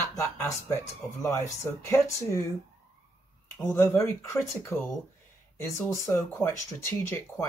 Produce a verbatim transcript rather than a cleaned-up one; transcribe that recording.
At that aspect of life. So Ketu, although very critical, is also quite strategic, quite